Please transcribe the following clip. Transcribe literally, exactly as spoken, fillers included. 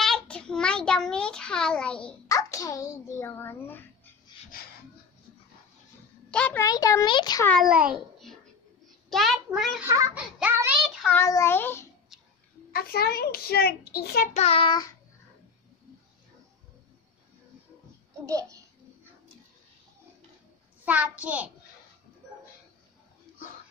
Get my damit, Holly. Okay, Dion. Get my damit, Holly. Get my damit, Holly. Asan shirt isa pa. Hindi. Sa akin.